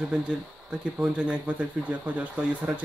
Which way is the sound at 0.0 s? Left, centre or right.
Centre.